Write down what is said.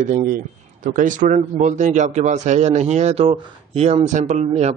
देंगे। तो कई स्टूडेंट बोलते हैं कि आपके पास है या नहीं है, तो ये हम सैंपल यहाँ।